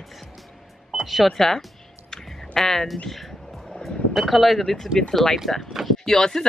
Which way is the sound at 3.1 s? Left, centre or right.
Centre.